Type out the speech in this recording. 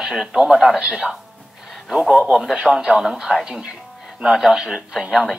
是多么大的市场！如果我们的双脚能踩进去，那将是怎样的？